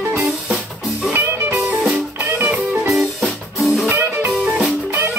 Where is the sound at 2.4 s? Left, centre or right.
Right.